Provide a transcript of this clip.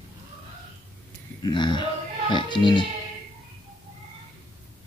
Nah, kayak gini nih.